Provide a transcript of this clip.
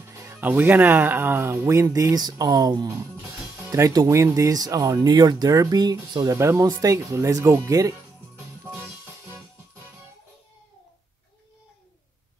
And we're gonna win this, try to win this New York Derby, so the Belmont Stakes. So let's go get it.